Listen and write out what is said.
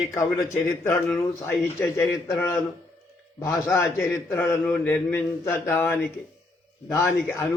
కవుల చరిత్రలను, సాహిత్య చరిత్రలను, భాషా చరిత్రలను నిర్మించటానికి దానికి.